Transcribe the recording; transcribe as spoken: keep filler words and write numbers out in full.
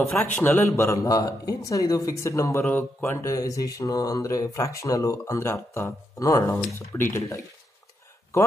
Fractional ಅಲ್ಲಿ ಬರಲ್ಲ. ಏನು ಸರ್ ಇದು ಫಿಕ್ಸ್ಡ್ ನಂಬರು ಕ್ವಾಂಟೈಸೇಷನು ಅಂದರೆ ಫ್ರಾಕ್ಷನಲು ಅಂದರೆ ಅರ್ಥ ನೋಡೋಣ ಒಂದು ಸ್ವಲ್ಪ ಡೀಟೇಲ್ಡ್ ಆಗಿ.